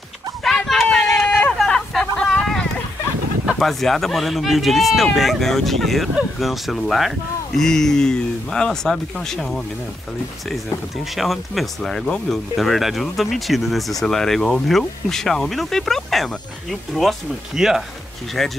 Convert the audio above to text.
Tá bom, galera, tá ficando no celular. Rapaziada, Morena Humilde ali se deu bem, ganhou dinheiro, ganhou celular e... Mas ela sabe que é um Xiaomi, né? Eu falei pra vocês, né? Que eu tenho um Xiaomi também, o celular é igual ao meu. Na verdade, eu não tô mentindo, né? Se o celular é igual ao meu, um Xiaomi não tem problema. E o próximo aqui, ó, que já é de